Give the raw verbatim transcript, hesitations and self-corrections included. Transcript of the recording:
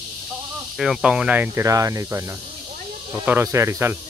Ito yung pangunahing tirahan ni ano, Doctor Jose Rizal.